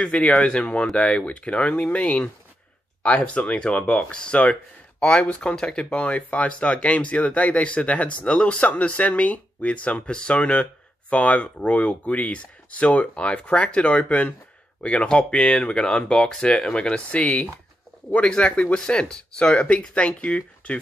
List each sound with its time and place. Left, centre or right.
0.0 s speech: left